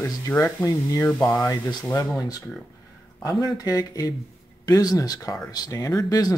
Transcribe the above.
Is directly nearby this leveling screw. I'm going to take a business card, a standard business